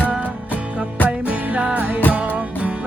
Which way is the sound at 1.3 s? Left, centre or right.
Right.